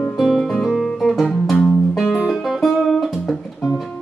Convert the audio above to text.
(no speech)